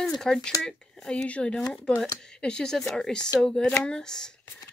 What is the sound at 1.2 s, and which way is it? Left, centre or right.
Speech, left.